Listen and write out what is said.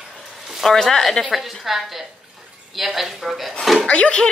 Or is that a different? I just cracked it. Yep, I just broke it. Are you kidding?